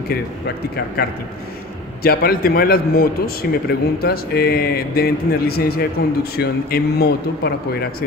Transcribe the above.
Querer practicar karting. Ya para el tema de las motos, si me preguntas, deben tener licencia de conducción en moto para poder acceder.